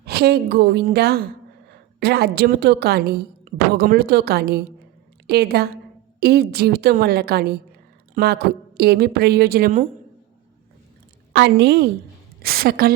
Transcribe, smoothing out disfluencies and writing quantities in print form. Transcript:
హే గోవిందా, రాజ్యముతో కానీ భోగములతో కానీ లేదా ఈ జీవితం వల్ల కానీ మాకు ఏమి ప్రయోజనము అని సకల.